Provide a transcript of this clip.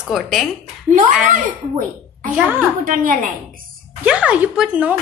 Coating. No, and wait. I have to put on your legs. Yeah, you put no.